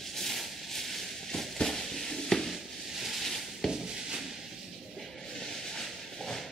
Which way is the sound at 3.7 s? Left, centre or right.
Centre.